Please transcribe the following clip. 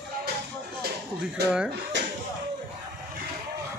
दिख रहा है।